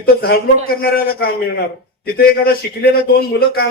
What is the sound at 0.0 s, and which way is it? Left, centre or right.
Speech, left.